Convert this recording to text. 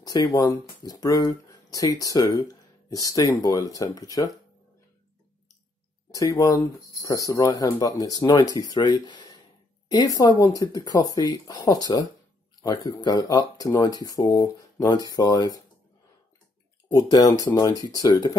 T1 is brew, T2 is steam boiler temperature. T1, press the right hand button, it's 93. If I wanted the coffee hotter, I could go up to 94, 95, or down to 92, depending.